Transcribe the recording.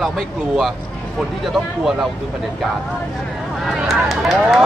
เราไม่กลัวคนที่จะต้องกลัวเราคือเผด็จการ